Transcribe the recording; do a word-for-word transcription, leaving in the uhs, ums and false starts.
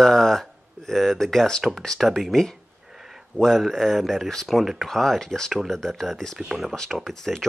Uh, uh, the guy stopped disturbing me. Well, and I responded to her. I just told her that uh, these people never stop. It's their job.